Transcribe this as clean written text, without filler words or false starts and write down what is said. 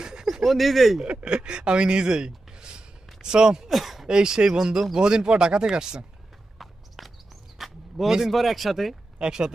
ও নিজেই। আমি নিজেই। সো এই সেই বন্ধু বহুদিন পর ঢাকা থেকে আসছে, বহুদিন পর একসাথে। একসাথে।